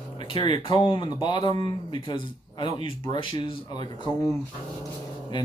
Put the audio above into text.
I carry a comb in the bottom because I don't use brushes. I like a comb. And